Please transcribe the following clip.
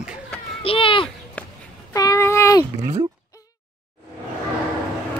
Yeah. Bye.